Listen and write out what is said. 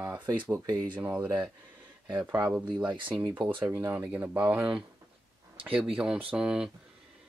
Facebook page and all of that have probably like seen me post every now and again about him. He'll be home soon.